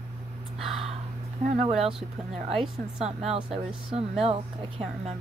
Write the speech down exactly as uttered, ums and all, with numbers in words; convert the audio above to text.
I don't know what else we put in there. Ice and something else. I would assume milk. I can't remember.